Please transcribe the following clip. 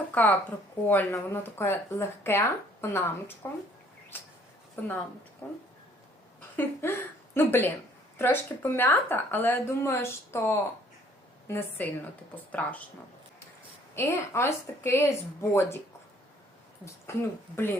Така прикольна, воно таке легке, панамочко. Панамочко. Ну, блін, трошки пом'ята, але я думаю, що не сильно, типу, страшно. І ось такий ось бодік. Ну, блін.